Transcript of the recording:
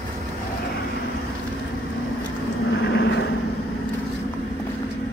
(no speech)